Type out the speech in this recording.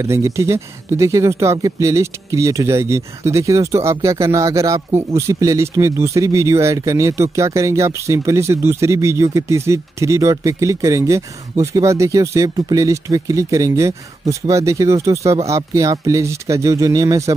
देंगे, ठीक है। तो देखिए दोस्तों आपकी प्लेलिस्ट क्रिएट हो जाएगी। तो देखिए दोस्तों आप क्या करना, अगर आपको उसी प्लेलिस्ट में दूसरी वीडियो ऐड करनी है तो क्या करेंगे, आप सिंपली से दूसरी वीडियो के तीसरी 3 डॉट पे क्लिक करेंगे। उसके बाद देखिए save to playlist पे क्लिक करेंगे। उसके बाद देखिए दोस्तों सब आपके यहाँ प्लेलिस्ट का जो जो नेम है सब।